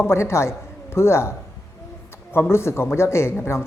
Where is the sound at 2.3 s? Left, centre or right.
Left.